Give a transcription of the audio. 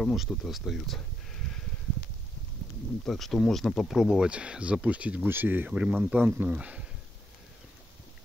Равно что-то остается. Так что можно попробовать запустить гусей в ремонтантную.